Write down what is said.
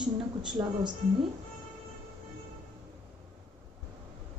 చిన్న కుచ్చులాగా వస్తుంది.